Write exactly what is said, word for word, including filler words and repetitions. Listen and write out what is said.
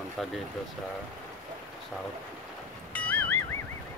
Punta dito sa South.